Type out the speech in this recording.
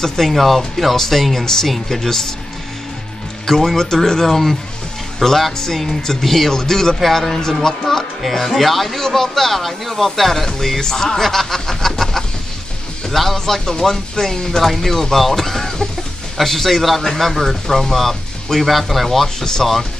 The thing of, you know, staying in sync and just going with the rhythm, relaxing to be able to do the patterns and whatnot. And yeah, I knew about that. I knew about that at least. That was like the one thing that I knew about. I should say that I remembered from way back when I watched the song.